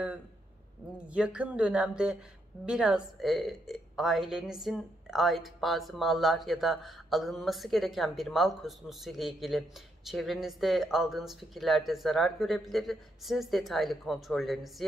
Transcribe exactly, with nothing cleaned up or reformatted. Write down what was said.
Yakın dönemde biraz e, ailenizin ait bazı mallar ya da alınması gereken bir mal konusu ile ilgili çevrenizde aldığınız fikirlerde zarar görebilirsiniz. Detaylı kontrollerinizi